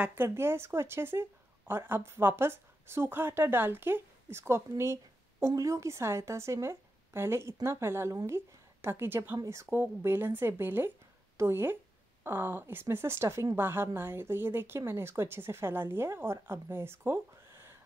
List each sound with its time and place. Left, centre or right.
0.1 s speech: right